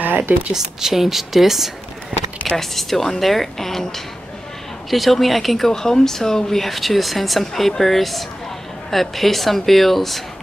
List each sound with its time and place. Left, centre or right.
0.0 s a sound: right
0.5 s speech: centre
2.5 s a woman's voice: centre
5.7 s speech: centre